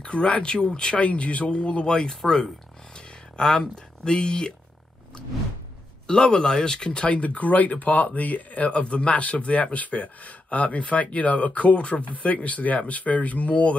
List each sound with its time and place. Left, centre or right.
0.0 s speech: left
1.0 s speech: left
6.0 s speech: centre; by 13.7 s left